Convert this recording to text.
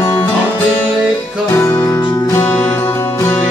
On a big lake country.